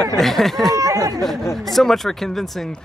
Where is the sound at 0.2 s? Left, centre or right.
Centre.